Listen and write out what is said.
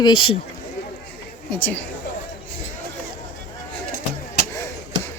বেশি। এই যে।